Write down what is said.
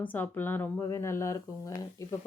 சாப்பிட்லாம், ரொம்பவே நல்லா இருக்குங்க. இப்போ.